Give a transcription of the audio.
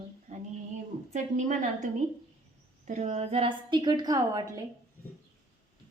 आणि चटणी म्हणाल तुम्ही तर जरासं तिखट खावं वाटले.